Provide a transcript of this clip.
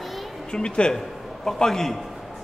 좀 밑에 빡빡이.